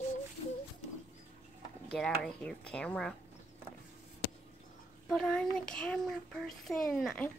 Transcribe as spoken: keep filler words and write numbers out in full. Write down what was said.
Get out of here, camera. But I'm the camera person. I